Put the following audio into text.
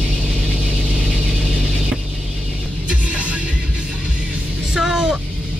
So